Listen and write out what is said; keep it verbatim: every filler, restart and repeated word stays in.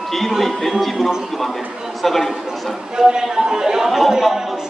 黄色い点字ブロックまでお下がりください。よんばん乗り。